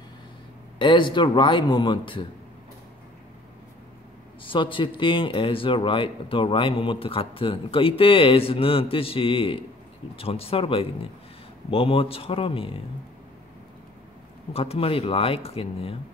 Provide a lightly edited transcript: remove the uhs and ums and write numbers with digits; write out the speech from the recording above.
As the right moment. Such thing as the right moment 같은. 그러니까 이때 as는 뜻이 전치사로 봐야겠네요. 뭐뭐처럼이에요. 같은 말이 like겠네요.